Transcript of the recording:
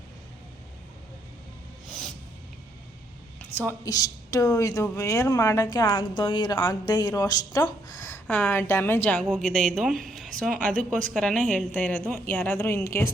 So ಇಷ್ಟು ಇದು wear ಮಾಡೋಕ್ಕೆ ಆಗದೆ ಇರೋ ಅಷ್ಟು ಡ್ಯಾಮೇಜ್ ಆಗೋಗಿದೆ ಇದು. ಸೊ ಅದಕ್ಕೋಸ್ಕರನೇ ಹೇಳ್ತಾ ಇರೋದು, ಯಾರಾದರೂ ಇನ್ ಕೇಸ್.